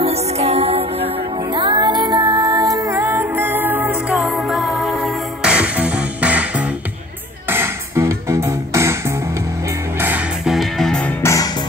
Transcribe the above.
The sky, 99 red balloons go by.